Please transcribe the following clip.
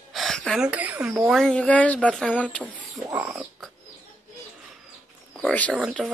I'm kind of boring you guys, but I want to vlog. Of course, I want to.